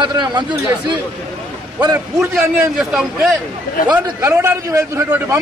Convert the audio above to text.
మాత్రమే మంజూరు చేసి వారిని పూర్తిగా అన్యాయం చేస్తా ఉంటే వారిని కలవడానికి వెళ్తున్నటువంటి.